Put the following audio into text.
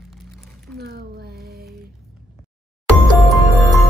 No way.